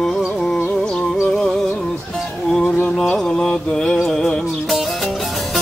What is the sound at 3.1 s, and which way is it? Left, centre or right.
Mantra, centre.